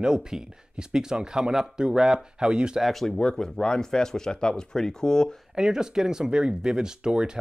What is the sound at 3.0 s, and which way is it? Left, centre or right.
Speech, centre.